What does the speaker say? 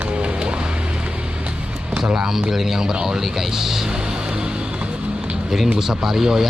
Salah ambil ini yang beroli guys. Jadi ini busa vario ya.